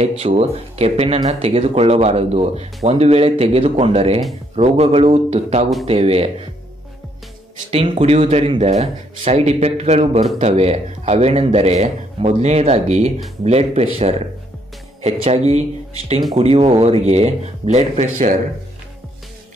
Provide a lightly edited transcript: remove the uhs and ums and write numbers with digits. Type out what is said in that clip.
ಹೆಚ್ಚು ಕೆಫೆನನ್ನು ತೆಗೆದುಕೊಳ್ಳಬಾರದು. ಒಂದು ವೇಳೆ ತೆಗೆದುಕೊಂಡರೆ ರೋಗಗಳು ತುತ್ತಾಗುತ್ತೇವೆ. ಸ್ಟಿಂಗ್ ಕುಡಿಯುವುದರಿಂದ ಸೈಡ್ ಇಫೆಕ್ಟ್ಗಳು ಬರುತ್ತವೆ. ಅವೇನೆಂದರೆ, ಮೊದಲನೆಯದಾಗಿ ಬ್ಲಡ್ ಪ್ರೆಷರ್. ಹೆಚ್ಚಾಗಿ ಸ್ಟಿಂಗ್ ಕುಡಿಯುವವರಿಗೆ ಬ್ಲಡ್ ಪ್ರೆಷರ್.